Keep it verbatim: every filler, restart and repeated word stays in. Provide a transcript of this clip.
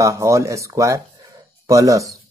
Whole square plus.